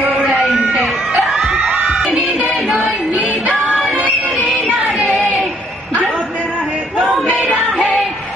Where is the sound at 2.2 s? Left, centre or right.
Right.